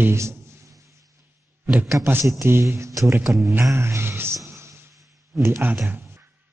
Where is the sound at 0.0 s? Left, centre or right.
Right.